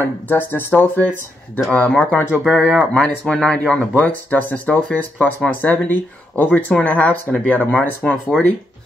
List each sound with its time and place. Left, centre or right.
0.0 s speech: left
1.7 s speech: left
2.4 s speech: centre
2.9 s speech: centre; by 7.9 s left
8.3 s speech: centre